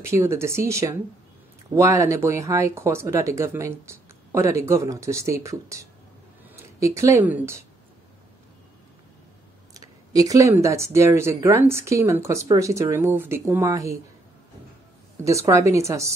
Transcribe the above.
Appeal the decision, while an Ebonyi High Court ordered the governor to stay put. He claimed that there is a grand scheme and conspiracy to remove the Umahi, describing it as